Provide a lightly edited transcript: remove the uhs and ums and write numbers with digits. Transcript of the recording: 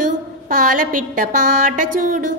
పాలపిట్ట పాట చూడు.